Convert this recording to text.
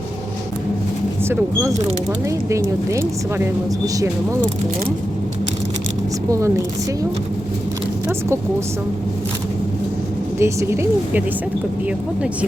Сирок глазурований, день у день, звареним згущеним молоком, з полуницею та з кокосом. 10 гривень 50 копійок. Одна.